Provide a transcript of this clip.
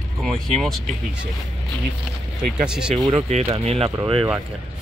Como dijimos, es diésel y estoy casi seguro que también la probé Backer.